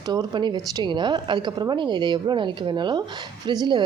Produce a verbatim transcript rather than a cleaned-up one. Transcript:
Store பண்ணி வச்சிட்டிங்கன்னா அதுக்கப்புறமா நீங்கள் இதை எவ்வளோ நாளைக்கு வேணாலும் ஃப்ரிட்ஜில்.